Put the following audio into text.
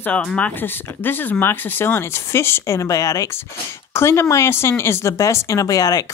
This is amoxicillin. It's fish antibiotics. Clindamycin is the best antibiotic.